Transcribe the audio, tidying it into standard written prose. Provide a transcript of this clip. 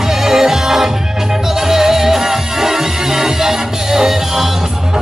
Te daré mi vida entera.